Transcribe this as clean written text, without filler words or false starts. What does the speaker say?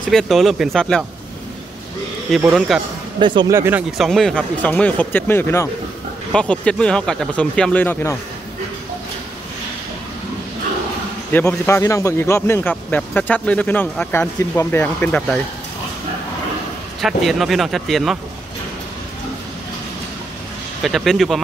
11 ตัวเริ่มเป็นสัดแล้ว อีกบ่โดนก็ได้สมแล้วพี่น้อง อีก 2 มื้อครับ อีก 2 มื้อครบ 7 มื้อพี่น้อง พอครบ 7 มื้อเฮาก็จะผสมเทียมเลยเนาะพี่น้อง เดี๋ยวผมสิพาพี่น้องเบิ่งอีกรอบนึงครับ แบบชัดๆ เลยเนาะพี่น้อง อาการกินบวมแดงเป็นแบบใด ชัดเจนเนาะพี่น้อง ชัดเจนเนาะ ก็จะเป็นอยู่ประมาณ